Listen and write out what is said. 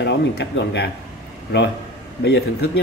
Sau đó mình cắt gọn gàng. Rồi, bây giờ thưởng thức nhé.